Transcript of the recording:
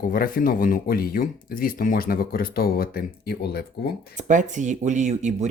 В рафіновану олію, звісно, можна використовувати і оливкову. Спеції, олію і буряк.